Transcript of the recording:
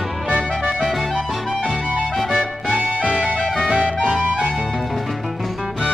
(no speech)